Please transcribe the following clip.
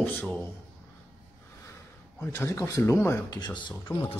없어. 아니, 자재값을 너무 많이 아끼셨어. 좀만 더.